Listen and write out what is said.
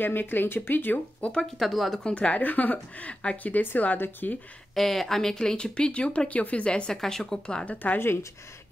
A minha cliente pediu, opa, aqui tá do lado contrário, aqui desse lado aqui, a minha cliente pediu pra que eu fizesse a caixa acoplada, tá, gente?